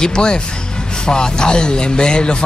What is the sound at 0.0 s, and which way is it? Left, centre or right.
A man's voice, left.